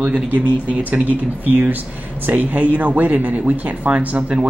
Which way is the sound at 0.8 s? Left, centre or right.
Right.